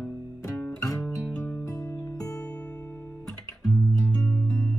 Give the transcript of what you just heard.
(no speech)